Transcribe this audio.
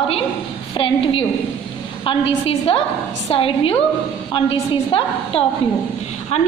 In front view, and this is the side view, and this is the top view. And